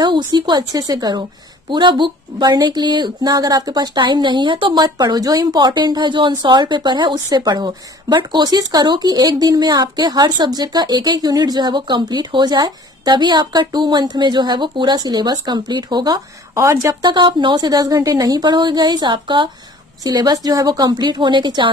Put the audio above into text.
उसी को अच्छे से करो। पूरा बुक पढ़ने के लिए उतना अगर आपके पास टाइम नहीं है तो मत पढ़ो, जो इम्पोर्टेंट है, जो अनसॉल्व पेपर है उससे पढ़ो। बट कोशिश करो कि एक दिन में आपके हर सब्जेक्ट का एक एक यूनिट जो है वो कंप्लीट हो जाए, तभी आपका 2 मंथ में जो है वो पूरा सिलेबस कंप्लीट होगा। और जब तक आप 9 से 10 घंटे नहीं पढ़ोगे गाइस, आपका सिलेबस जो है वो कंप्लीट होने के चांस।